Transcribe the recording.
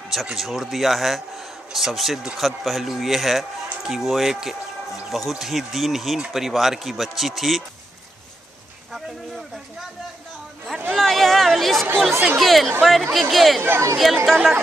झकझोर दिया है। सबसे दुखद पहलू ये है कि वो एक बहुत ही दीनहीन परिवार की बच्ची थी। घटना यह भेल, स्कूल से गेल, पढ़ के गेल कहलक।